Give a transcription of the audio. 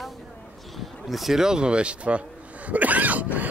Несериозно беше това.